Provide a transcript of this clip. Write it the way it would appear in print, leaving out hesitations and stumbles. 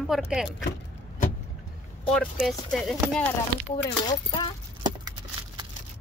Porque déjenme agarrar un cubreboca.